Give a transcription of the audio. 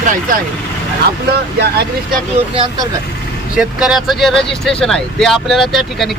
राहायचं आहे. आपलं या ॲग्रीस्टॅक योजनेअंतर्गत शेतकऱ्याचं जे रजिस्ट्रेशन आहे ते आपल्याला त्या ठिकाणी.